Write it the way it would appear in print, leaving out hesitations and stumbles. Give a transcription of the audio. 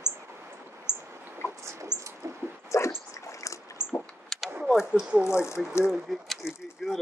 I feel like this will like be good, could get good.